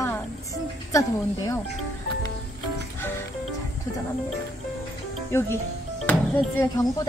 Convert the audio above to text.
진짜 더운데요. 자, 도전합니다. 여기 저는 지금 경포대.